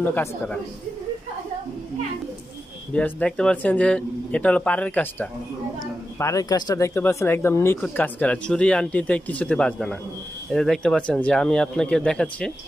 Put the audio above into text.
কাজ করা। বিয়াস দেখতে পাচ্ছেন যে এটা হলো পাড়ের কাজটা। পাড়ের কাজটা দেখতে পাচ্ছেন একদম নিখুঁত কাজ করা, চুরি আন্টিতে কিছুতে বাজবে না। এটা দেখতে পাচ্ছেন যে আমি আপনাকে দেখাচ্ছি।